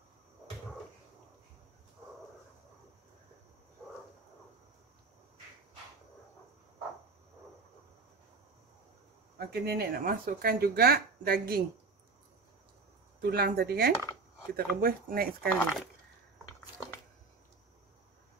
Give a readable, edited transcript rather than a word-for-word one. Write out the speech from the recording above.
Okey, nenek nak masukkan juga daging tulang tadi kan. Kita rebus naik sekali.